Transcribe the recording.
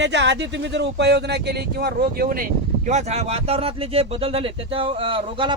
त्याच्या आधी तुम्ही जर उपाययोजना केली किंवा रोग येऊ नये किंवा वातावरणातले जे बदल झाले त्याच्या रोगाला.